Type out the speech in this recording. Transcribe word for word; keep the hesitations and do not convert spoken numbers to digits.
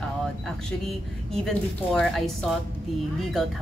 Out. Actually, even before I sought the legal